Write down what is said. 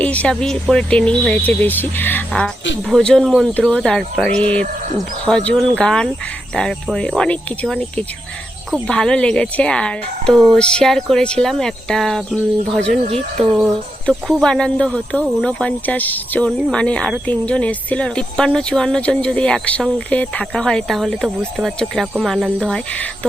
এইসবই উপরে ট্রেনিং হয়েছে বেশি। আর ভোজন মন্ত্র, তারপরে ভজন গান, তারপরে অনেক কিছু অনেক কিছু খুব ভালো লেগেছে। আর তো শেয়ার করেছিলাম একটা ভজন গীত, তো তো খুব আনন্দ হতো। 49 জন, মানে আরও 3 জন এসেছিলো, 53-54 জন যদি একসঙ্গে থাকা হয় তাহলে তো বুঝতে পারছো কীরকম আনন্দ হয়। তো।